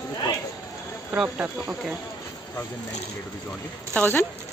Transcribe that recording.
Crop top, okay. ₹1900 only. 1000.